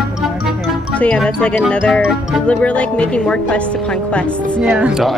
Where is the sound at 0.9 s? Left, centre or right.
Left.